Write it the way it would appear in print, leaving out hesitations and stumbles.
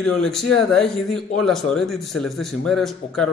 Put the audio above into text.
Κυριολεξία τα έχει δει όλα στο Reddit τις τελευταίες ημέρες ο Κάρολος.